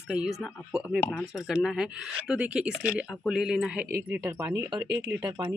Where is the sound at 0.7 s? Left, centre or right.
Right.